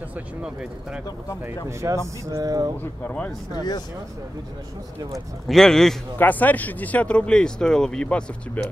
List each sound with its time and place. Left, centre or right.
0.1 s speech: centre
1.7 s speech: right
2.8 s speech: left
5.5 s a man's voice: centre
6.1 s speech: left